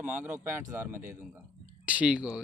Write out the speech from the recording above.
मांग रहा हूँ, 65,000 में दे दूंगा। ठीक हो।